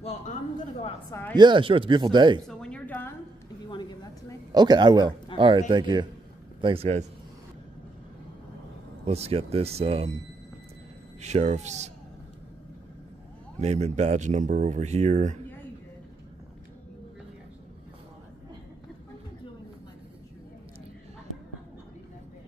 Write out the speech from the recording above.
Well, I'm gonna go outside. Yeah, sure. It's a beautiful day. So when you're done, if you want to give that to me. Okay, I will. All right, thank you. Thanks, guys. Let's get this sheriff's name and badge number over here. Yeah, you did. You really actually did a lot. What are you doing with my picture there?